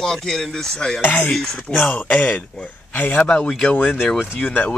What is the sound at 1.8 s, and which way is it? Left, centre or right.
Speech, left.